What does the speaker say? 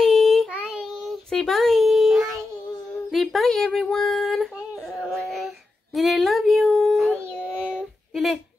Bye. Say bye. Bye. Dile bye, everyone. Bye. Dile love you. Bye. Dile.